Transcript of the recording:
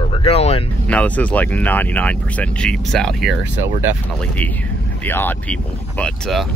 Where we're going. Now this is like 99% Jeeps out here, so we're definitely the odd people, but